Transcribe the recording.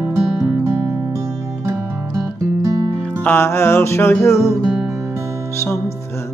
I'll show you something.